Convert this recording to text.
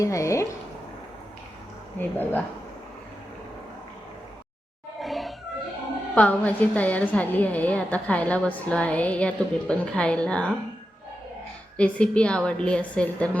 आहे. हे बघा, पावभाजी तयार झाली आहे. आता खायला बसलो आहे. या तुम्ही पण खायला. रेसिपी आवडली असेल तर.